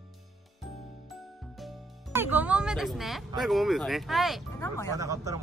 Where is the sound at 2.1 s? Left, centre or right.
Centre.